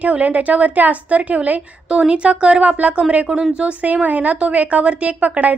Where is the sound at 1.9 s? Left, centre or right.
Right.